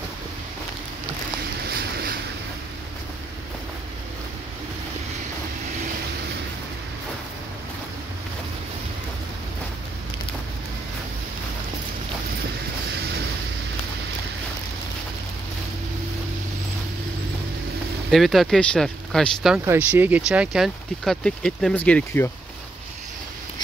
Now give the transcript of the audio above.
Evet arkadaşlar, karşıdan karşıya geçerken dikkatli etmemiz gerekiyor.